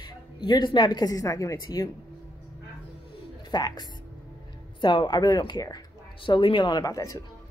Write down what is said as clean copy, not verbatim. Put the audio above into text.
You're just mad because he's not giving it to you. Facts. So I really don't care. So leave me alone about that too.